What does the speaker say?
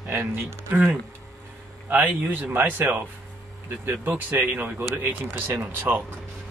And I use it myself. The book say, you know, you go to 18% on chalk.